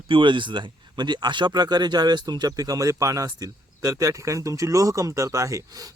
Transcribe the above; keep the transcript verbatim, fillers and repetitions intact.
पिवळं दिसत आहे. म्हणजे अशा प्रकारे ज्यावेळेस तुमच्या पिकामध्ये पानं असतील तर त्या ठिकाणी तुमची लोह कमतरता आहे.